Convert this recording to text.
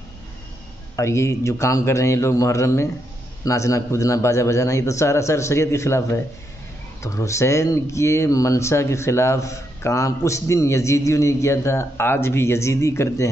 और ये जो काम कर रहे हैं लोग मुहर्रम में, नाचना कूदना बाजा बजाना, ये तो सारा सारा शरीयत के ख़िलाफ़ है। तो हुसैन के मंशा के ख़िलाफ़ काम उस दिन यजीदियों ने किया था, आज भी यजीदी करते हैं।